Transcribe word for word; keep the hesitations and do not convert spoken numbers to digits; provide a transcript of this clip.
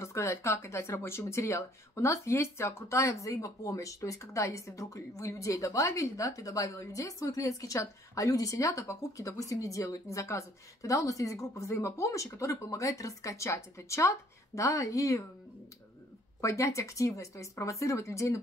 Рассказать, как и дать рабочие материалы. У нас есть крутая взаимопомощь. То есть, когда, если вдруг вы людей добавили, да, ты добавила людей в свой клиентский чат, а люди сидят, а покупки, допустим, не делают, не заказывают. Тогда у нас есть группа взаимопомощи, которая помогает раскачать этот чат, да, и поднять активность, то есть спровоцировать людей на